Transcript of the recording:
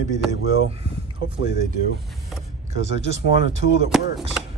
Maybe they will. Hopefully they do, because I just want a tool that works.